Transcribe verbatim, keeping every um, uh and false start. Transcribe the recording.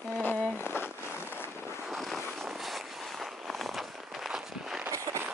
へえ。